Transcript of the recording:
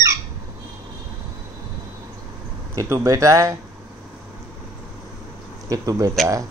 किट्टू बेटा है, किट्टू बेटा है।